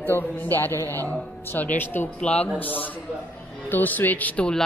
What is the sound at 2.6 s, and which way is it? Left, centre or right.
Speech, left.